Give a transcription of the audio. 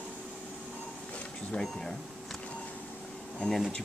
which is right there. And then the